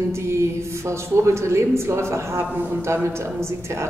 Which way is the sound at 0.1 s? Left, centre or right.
Right.